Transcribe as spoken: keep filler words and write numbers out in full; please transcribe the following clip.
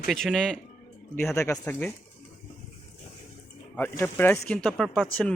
পেছনে দুই হাতের কাজ থাকবে। আর এটা প্রাইস কিন্তু আপনার পাচ্ছেন।